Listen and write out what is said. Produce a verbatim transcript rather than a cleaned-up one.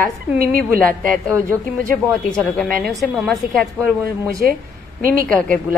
से मिमी बुलाता है, तो जो कि मुझे बहुत ही अच्छा लगता है। मैंने उसे मम्मा सिखाया था पर वो मुझे मिमी कह के बुला।